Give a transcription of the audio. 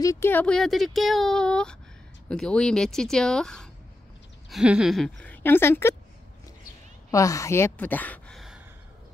보여드릴게요. 여기 오이 맺히죠? 영상 끝. 와, 예쁘다.